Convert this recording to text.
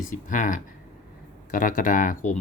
15 กรกฎาคม